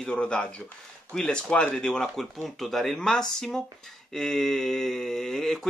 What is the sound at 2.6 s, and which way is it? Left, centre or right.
Speech, centre.